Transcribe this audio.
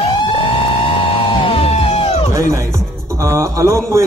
Very nice. Along with